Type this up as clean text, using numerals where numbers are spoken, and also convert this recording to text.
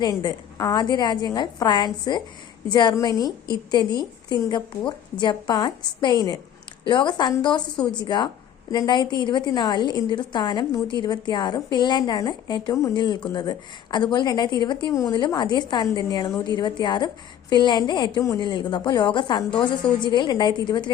2. ആദ്യ രാജ്യങ്ങൾ France, Germany, Italy, Singapore, Japan, Spain. ലോക സന്തോഷ സൂചിക 2024-ൽ ഇന്ത്യയുടെ സ്ഥാനം 126. ഫിൻലാൻഡാണ് ഏറ്റവും മുന്നിൽ നിൽക്കുന്നത്. അതുപോലെ 2023-ലും അതേ സ്ഥാനം തന്നെയാണ്, 126, ഫിൻലാൻഡ് ഏറ്റവും മുന്നിൽ നിൽക്കുന്നത്. അപ്പോൾ ലോക സന്തോഷ സൂചികയിൽ 2022.